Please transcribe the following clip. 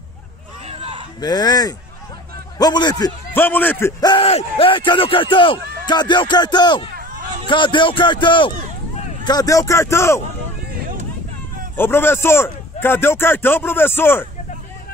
Bem. Vamos, Lipe! Vamos, Lipe! Ei! Ei, cadê o cartão? Cadê o cartão? Cadê o cartão? Cadê o cartão? Ô, professor! Cadê o cartão, professor?